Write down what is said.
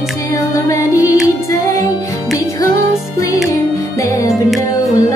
Till a rainy day becomes clear. Never know.